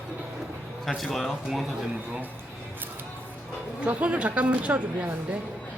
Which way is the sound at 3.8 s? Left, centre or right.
Right.